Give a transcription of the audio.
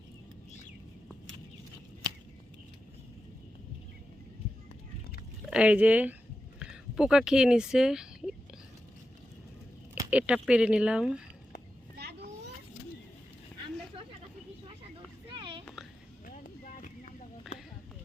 এই যে পোকা খেয়ে নিছে, এটা পেরে নিলাম।